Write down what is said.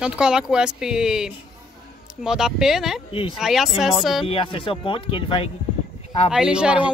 Então tu coloca o ESP modo AP, né? Isso. Aí acessa. Em modo de acesso ao ponto, que ele vai abrir. Aí ele gera.